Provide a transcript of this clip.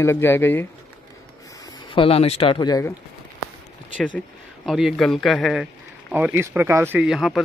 लग जाएगा, ये फल आना स्टार्ट हो जाएगा अच्छे से। और ये गलका है और इस प्रकार से यहाँ पर।